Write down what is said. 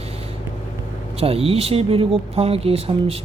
자, 21 곱하기 30.